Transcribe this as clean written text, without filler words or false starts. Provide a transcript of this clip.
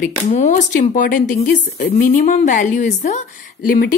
Most important thing is minimum value is the limiting.